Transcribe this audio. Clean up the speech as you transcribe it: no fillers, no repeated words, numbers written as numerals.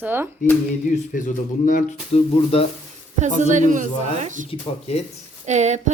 1700 peso da bunlar tuttu. Burada Puzzle'larımız var. İki paket.